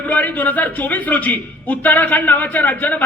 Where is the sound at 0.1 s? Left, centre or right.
Left.